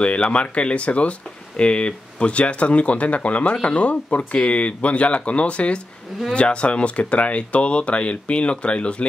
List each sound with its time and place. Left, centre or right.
0.0 s speech: left